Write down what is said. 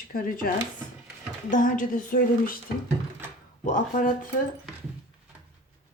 Çıkaracağız. Daha önce de söylemiştim. Bu aparatı.